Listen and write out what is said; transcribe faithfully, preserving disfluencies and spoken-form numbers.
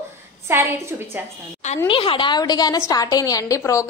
శారీ అయితే చూపించేస్తాను. అన్ని హడావుడిగానే స్టార్ట్ అయినాయి అండి ప్రోగ్రామ్.